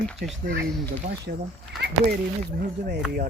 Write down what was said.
İlk çeşit eriğimizle başlayalım. Bu eriğimiz mürdüm eriği.